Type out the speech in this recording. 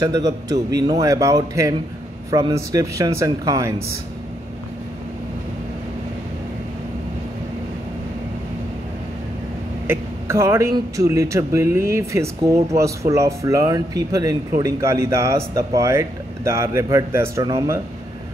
Chandragupta II. We know about him from inscriptions and coins. According to little belief, his court was full of learned people, including Kalidas, the poet, the Aryabhatta, the astronomer.